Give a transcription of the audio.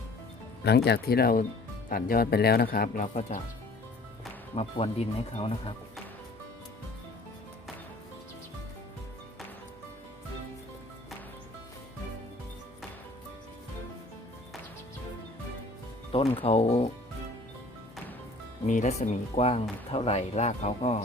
หลังจากที่เราตัดยอดไปแล้วนะครับ เราก็จะ มาพรวนดินให้เขานะครับ ต้นเขา มีรัศมีกว้างเท่าไหร่รากเขาก็